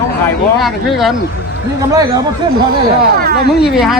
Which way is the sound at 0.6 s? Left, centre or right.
Centre.